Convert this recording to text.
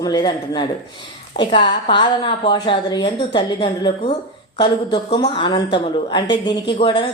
లేదంటున్నాడు. ఇక పాలనా పోషాదులు ఎందు తల్లిదండ్రులకు కలుగు దుఃఖము అనంతములు. అంటే దీనికి కూడా.